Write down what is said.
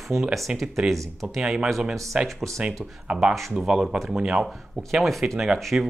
Fundo é 113. Então tem aí mais ou menos 7% abaixo do valor patrimonial, o que é um efeito negativo.